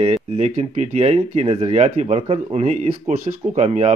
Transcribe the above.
लेकिन PTI के नजरियाती worker उन्हें इस कोशिश को कामयाब।